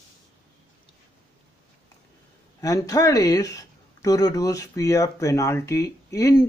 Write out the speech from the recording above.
And third is to reduce PF penalty in